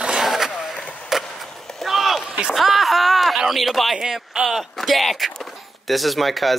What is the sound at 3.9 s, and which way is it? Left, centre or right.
Speech, centre.